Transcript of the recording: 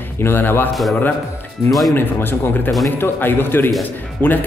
y no dan abasto. La verdad, no hay una información concreta con esto. Hay dos teorías. Una es